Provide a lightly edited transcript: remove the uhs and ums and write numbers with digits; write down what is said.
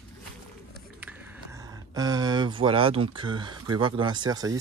Voilà, donc vous pouvez voir que dans la serre, ça y est,